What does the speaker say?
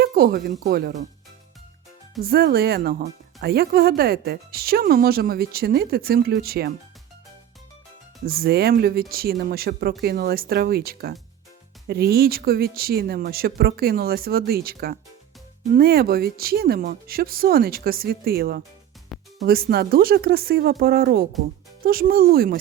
Якого він кольору? Зеленого. А як ви гадаєте, що ми можемо відчинити цим ключем? Землю відчинимо, щоб прокинулась травичка. Річку відчинимо, щоб прокинулась водичка. Небо відчинимо, щоб сонечко світило. Весна дуже красива пора року, тож милуймося.